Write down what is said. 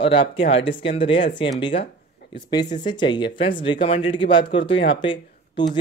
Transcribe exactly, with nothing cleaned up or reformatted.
और आपके hard disk के अंदर है अस्सी एम बी का स्पेस इसे चाहिए। फ्रेंड्स रिकमेंडेड की बात करूँ तो यहाँ पे टू।